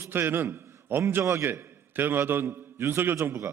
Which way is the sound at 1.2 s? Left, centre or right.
Right.